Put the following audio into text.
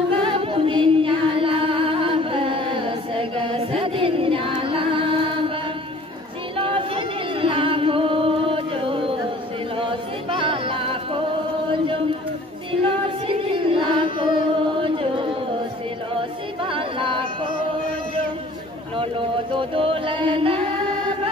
Nono dodo lena.